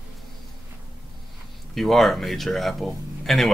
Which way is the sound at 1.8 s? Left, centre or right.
Centre.